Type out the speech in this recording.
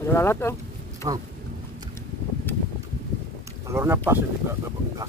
Ada lalat tuh. Telurnya pas ini nggak.